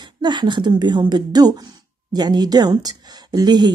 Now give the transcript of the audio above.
راح نخدم بهم بال do، يعني don't اللي هي.